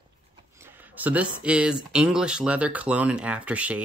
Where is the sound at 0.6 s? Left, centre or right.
Centre.